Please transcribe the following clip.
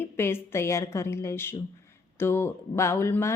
Paste તૈયાર કરી લઈશું. તો બાઉલમાં.